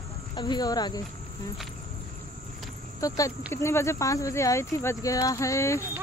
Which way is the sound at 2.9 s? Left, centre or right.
Centre.